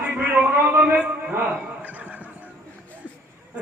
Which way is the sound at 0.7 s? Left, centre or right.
Right.